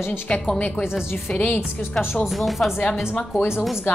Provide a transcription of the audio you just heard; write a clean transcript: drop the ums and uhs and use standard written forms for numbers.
A gente quer comer coisas diferentes, que os cachorros vão fazer a mesma coisa, ou os gatos.